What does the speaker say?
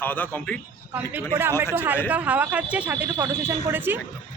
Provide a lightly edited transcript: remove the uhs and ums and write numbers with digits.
খাওয়া দাওয়া complete. Complete করে আমরা একটু হালকা হাওয়া খাচ্ছি, সাথে একটু ফটো সেশন করেছি।